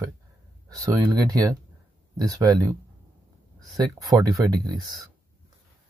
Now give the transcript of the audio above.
So you'll get here this value sec 45 degrees.